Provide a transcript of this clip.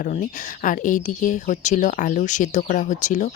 কারণে। আর এইদিকে হচ্ছিল আলু সিদ্ধ করা হচ্ছিল।